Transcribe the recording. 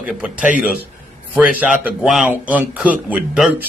Potatoes fresh out the ground, uncooked with dirt.